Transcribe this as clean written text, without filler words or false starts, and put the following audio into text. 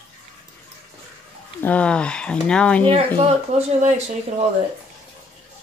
I know I need Here, close your legs so you can hold it.